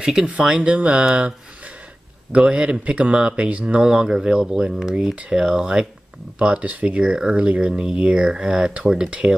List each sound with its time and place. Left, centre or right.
0.0 s speech: centre
2.3 s speech: centre
6.3 s speech: right